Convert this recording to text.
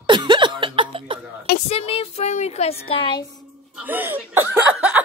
And send me a friend request, guys.